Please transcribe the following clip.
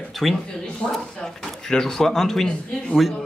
Twin. Tu la joues x1 Twin? Oui.